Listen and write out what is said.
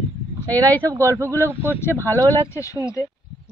এরা এইসব গল্পগুলো করছে, ভালোও লাগছে শুনতে।